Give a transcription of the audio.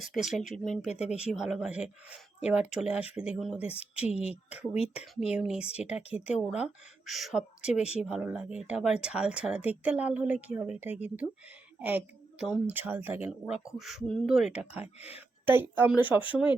Special treatment পেতে বেশি ভালোবাসে। এবার চলে আসবে দেখুন ওদের stick with mayonnaise, যেটা খেতে ওরা সবচেয়ে বেশি ভালো লাগে। এটা আবার ঝাল ছাড়া, দেখতে লাল হলে কী হবে, এটা কিন্তু একদম ঝাল থাকে না, ওরা খুব সুন্দর এটা খায়। তাই আমরা সবসময়।